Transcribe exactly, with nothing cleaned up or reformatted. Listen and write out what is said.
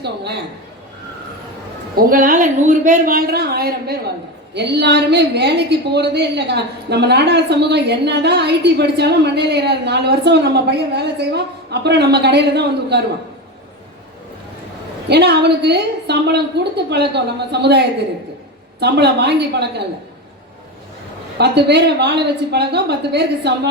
வச்சுக்கோங்களேன். உங்களால நூறு பேர் வாழ்றான், ஆயிரம் பேர் வாழ்றான். எல்லாருமே வேலைக்கு போறதே இல்லை. நம்ம நாடார் சமூகம் என்னதான் ஐடி படிச்சாலும் மண்டையில ஏறாது. நாலு வருஷம் நம்ம பையன் வேலை செய்வான், அப்புறம் நம்ம கடையில தான் வந்து உட்காருவான். ஏன்னா அவனுக்கு சம்பளம் கொடுத்து பழக்கம். நம்ம சமுதாயத்திற்கு சம்பளம் வாங்கி பழக்கம் இல்லை. பத்து பேரை வாழ வச்சு பழக்கம், பத்து பேருக்கு சம்பளம்.